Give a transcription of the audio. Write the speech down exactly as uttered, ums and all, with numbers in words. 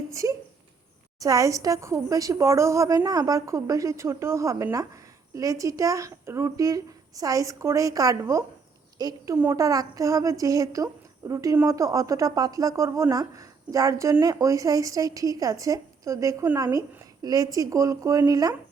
নিচ্ছি। সাইজটা খুব বেশি বড় হবে না, আবার খুব বেশি ছোটও হবে না। লেচিটা রুটির সাইজ করেই কাটবো, একটু মোটা রাখতে হবে যেহেতু রুটির মতো অতটা পাতলা করব না, যার জন্যে ওই সাইজটাই ঠিক আছে। তো দেখুন, আমি লেচি গোল করে নিলাম।